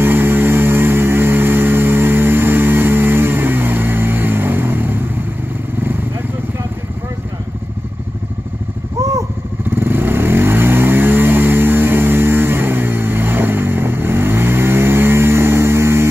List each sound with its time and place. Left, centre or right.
0.0 s music: right
5.8 s vehicle: right
9.8 s vehicle: right